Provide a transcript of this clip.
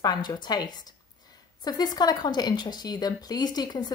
Expand your taste. So if this kind of content interests you, then please do consider